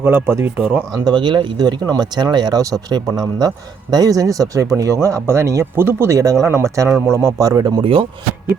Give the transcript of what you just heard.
பதிவிட்டு வரோம். அந்த வகையில் இது வரைக்கும் நம்ம சேனலை யாராவது சப்ஸ்கிரைப் பண்ணாமல் இருந்தால் தயவு செஞ்சு சப்ஸ்கிரைப் பண்ணிக்கோங்க. அப்போ தான் நீங்கள் புது புது இடங்கள்லாம் நம்ம சேனல் மூலமாக பார்வையிட முடியும்.